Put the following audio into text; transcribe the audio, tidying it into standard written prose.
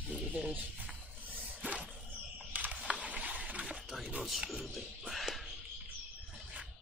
充電し、体の充電。